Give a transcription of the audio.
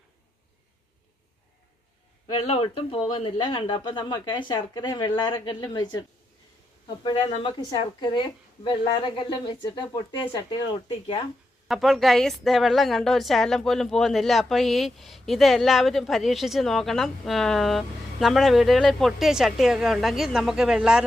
വെള്ളം ഒട്ടും പോകുന്നില്ല കണ്ടോ. അപ്പം നമുക്ക് ശർക്കരയും വെള്ളാരക്കല്ലും വെച്ചിട്ട് അപ്പോഴേ നമുക്ക് ശർക്കരയും വെള്ളാരക്കല്ലും വെച്ചിട്ട് പൊട്ടിയ ചട്ടികൾ ഒട്ടിക്കാം. അപ്പോൾ ഗൈസ്, ദേ വെള്ളം കണ്ടോ, ഒരു ശകലം പോലും പോകുന്നില്ല. അപ്പോൾ ഇത് എല്ലാവരും പരീക്ഷിച്ച് നോക്കണം. നമ്മുടെ വീടുകളിൽ പൊട്ടിയ ചട്ടിയൊക്കെ ഉണ്ടെങ്കിൽ നമുക്ക് വെള്ളാരം.